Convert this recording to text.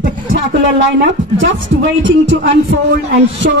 Spectacular lineup just waiting to unfold and show.